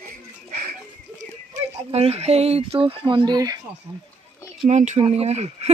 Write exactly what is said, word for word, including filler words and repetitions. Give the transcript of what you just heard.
আৰু সেইটো মন্দিৰ ইমান ধুনীয়া।